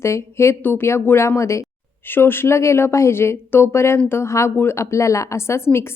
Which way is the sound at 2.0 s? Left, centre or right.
Left.